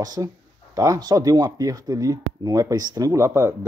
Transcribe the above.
Tá? Só deu um aperto ali, não é para estrangular, para